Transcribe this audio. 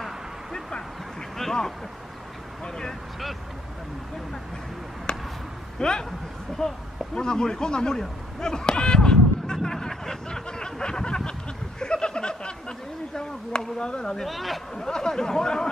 こんなん無理、こんなん無理や。エミちゃんはブラブラがダメ。